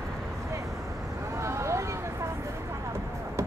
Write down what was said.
네. 멀리 있는 사람들은 잘 안 보여.